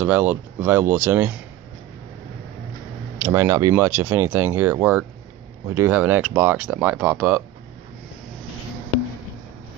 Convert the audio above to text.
Available to me. There may not be much, if anything, here at work. We do have an Xbox that might pop up.